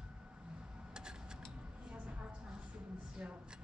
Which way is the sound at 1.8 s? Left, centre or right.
Right.